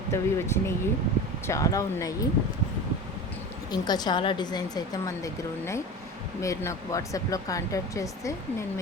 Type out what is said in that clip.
కొత్తవి వచ్చినాయి చాలా ఉన్నాయి. ఇంకా చాలా డిజైన్స్ అయితే మన దగ్గర ఉన్నాయి. మీరు నాకు వాట్సాప్లో కాంటాక్ట్ చేస్తే నేను.